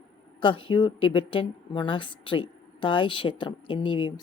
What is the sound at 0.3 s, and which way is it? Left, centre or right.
A woman's voice, left.